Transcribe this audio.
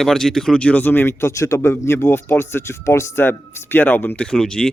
Najbardziej tych ludzi rozumiem i to, czy to by nie było w Polsce, czy w Polsce, wspierałbym tych ludzi.